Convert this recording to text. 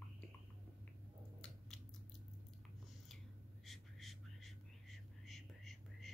Brush, brush, brush, brush, brush, brush, brush.